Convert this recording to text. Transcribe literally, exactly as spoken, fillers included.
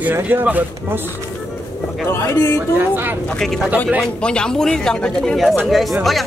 Ini aja buat pos. Taruh aja di itu. Oke, kita jadi pohon jambu nih, kita jadi hiasan guys. Oh ya.